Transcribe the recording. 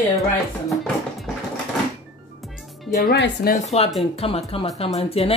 Yɛ rice no nso aben kama kama kama, nti ɛnɛ.